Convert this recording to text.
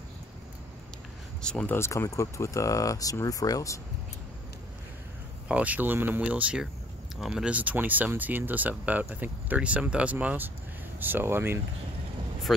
This one does come equipped with some roof rails. Polished aluminum wheels here. It is a 2017, does have about, I think, 37,000 miles. So, I mean, for